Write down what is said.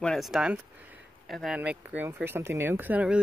when it's done and then make room for something new, because I don't really